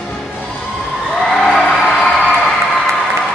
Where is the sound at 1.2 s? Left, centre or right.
Centre.